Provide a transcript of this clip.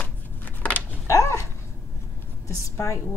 Despite